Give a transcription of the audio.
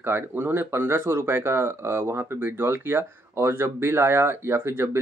Card, उन्होंने 1500 रुपये का वहाँ पे विड्रॉल किया और जब बिल आया या फिर जब बिल।